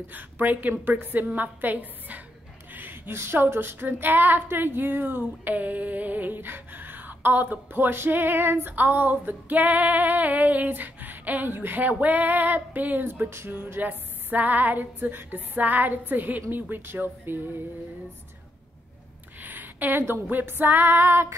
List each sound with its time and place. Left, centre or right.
0.1 s speech: right
13.7 s speech: right
19.4 s female singing: right